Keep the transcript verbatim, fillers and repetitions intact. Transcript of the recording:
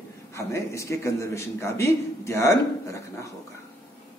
हमें इसके कंजर्वेशन का भी ध्यान रखना होगा।